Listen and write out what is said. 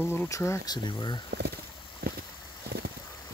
Little tracks anywhere.